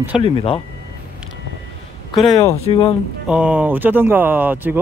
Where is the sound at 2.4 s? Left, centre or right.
Centre.